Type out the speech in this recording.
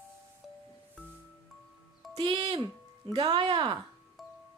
Tim! Gaia!